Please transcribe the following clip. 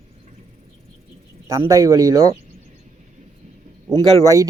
தந்தை வழியிலோ உங்கள் வயது.